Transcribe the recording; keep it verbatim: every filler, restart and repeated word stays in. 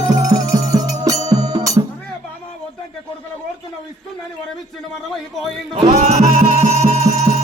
అరే బామా, వద్దంటే కొడుకులు కోరుతున్నావు, ఇస్తున్నాని వరమిచ్చిండు, వరమైపోయిండు.